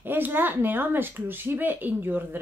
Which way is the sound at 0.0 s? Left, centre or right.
Right.